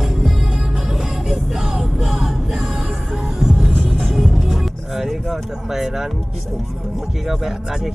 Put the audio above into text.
นี่ก็จะไปร้านพี่ผมเมื่อกี้ก็แวะร้านเฮีย